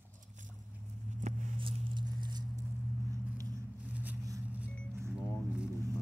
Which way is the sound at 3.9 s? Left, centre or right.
Right.